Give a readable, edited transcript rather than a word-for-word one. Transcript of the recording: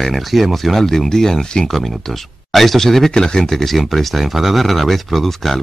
Energía emocional de un día en 5 minutos. A esto se debe que la gente que siempre está enfadada rara vez produzca.